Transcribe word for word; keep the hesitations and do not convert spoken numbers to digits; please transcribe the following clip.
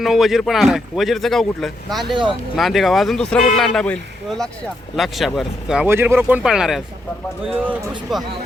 वजीर पण आलाय. वजीरचं गाव कुठलं? नांदेगाव. नांदेगाव. अजून दुसरा कुठला आणला बैल? लक्ष. लक्षा. बरं, वजीर बरोबर कोण पाळणार आहे आज? पुष्पा.